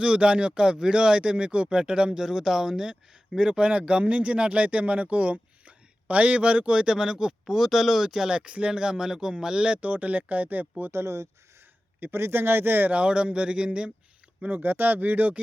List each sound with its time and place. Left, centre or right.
0.0 s speech: right
2.1 s speech: centre
9.8 s speech: right
11.9 s speech: right
12.9 s speech: right
14.4 s speech: right